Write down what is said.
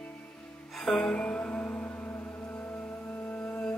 Her.